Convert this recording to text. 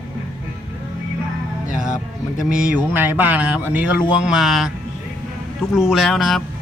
เนี่ยครับมันจะมีอยู่ข้างในบ้างนะครับ อันนี้ก็ล้วงมา ทุกรูแล้วนะครับ